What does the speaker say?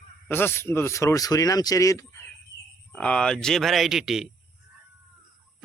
Surinam চেরির যে ভ্যারাইটিটি।